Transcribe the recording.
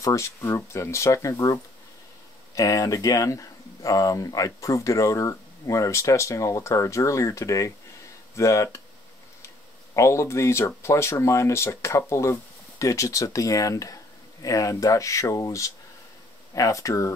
First group, then second group. And again, I proved it out when I was testing all the cards earlier today that all of these are plus or minus a couple of digits at the end, and that shows after.